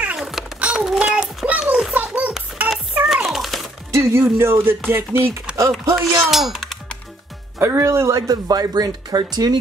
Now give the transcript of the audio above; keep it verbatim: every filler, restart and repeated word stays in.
And knows many techniques of sword. Do you know the technique of Hoya? I really like the vibrant cartoony